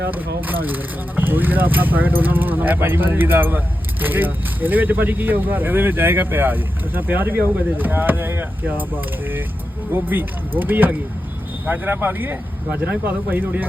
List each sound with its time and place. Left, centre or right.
0.1 s speech: right
9.9 s speech: right